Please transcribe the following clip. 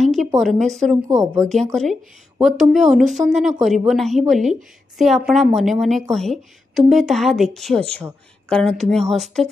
କାହିଁକି ପରମେଶ୍ୱରଙ୍କୁ ଅବଜ୍ଞା କରେ ଓ ତୁମ୍ଭେ ଅନୁସନ୍ଧାନ କରିବ ନାହିଁ ବୋଲି ସେ ଆପଣା ମନେ ମନେ କହେ, ତୁମ୍ଭେ ତାହା ଦେଖିଅଛ। କାରଣ ତୁମ୍ଭେ ହସ୍ତ।